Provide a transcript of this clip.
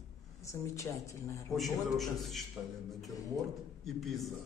Замечательная работа. Очень хорошее сочетание натюрморт и пейзаж.